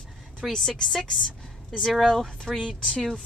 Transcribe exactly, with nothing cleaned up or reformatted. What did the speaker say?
three six six, zero three two.